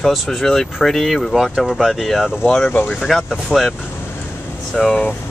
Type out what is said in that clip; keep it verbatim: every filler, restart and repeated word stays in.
Coast was really pretty. We walked over by the uh, the water, but we forgot the flip. So.